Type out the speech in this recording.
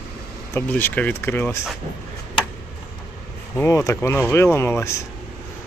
Табличка відкрилась. О, так вона виламалась.